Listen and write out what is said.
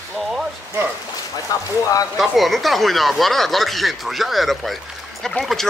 Lógico. Mano. Mas tá boa a água. Tá boa, não tá ruim não. Agora que já entrou, já era, pai. É bom pra tirar.